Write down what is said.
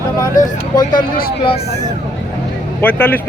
Mileage 45 plus. 45।